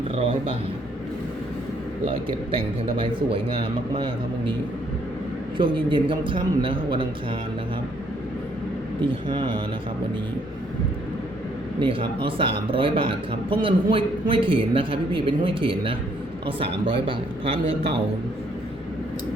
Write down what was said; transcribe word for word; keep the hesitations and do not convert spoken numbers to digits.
ร้อยบาท รอยเก็บแต่งแทงตะไบสวยงามมากๆครับวันนี้ ช่วงเย็นๆค่ำๆนะวันอังคารนะครับ ที่ห้านะครับวันนี้ นี่ครับเอาสามร้อยบาทครับเพราะเงินห้วยห้วยเขนนะครับพี่ๆเป็นห้วยเขนนะเอาสามร้อยบาทพระเนื้อเก่า